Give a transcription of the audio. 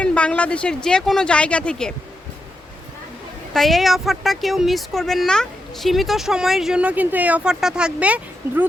বাংলাদেশের যে কোনো জায়গা থেকে। তাই এই অফারটা কেউ মিস করবেন না, সীমিত সময়ের জন্য কিন্তু এই অফারটা থাকবে। দ্রুত।